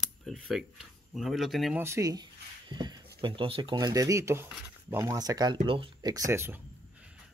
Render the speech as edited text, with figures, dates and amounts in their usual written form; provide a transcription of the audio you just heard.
Perfecto. Una vez lo tenemos así, pues entonces con el dedito vamos a sacar los excesos.